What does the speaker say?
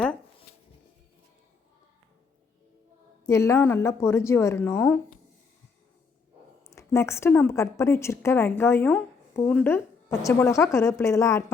எல்லாம் நல்லா பொரிஞ்சு வரணும். நெக்ஸ்ட்டு நம்ம கட் பண்ணி வச்சுருக்க வெங்காயம், பூண்டு, பச்சை மிளகா, கருவேப்பிலை இதெல்லாம் ஆட்.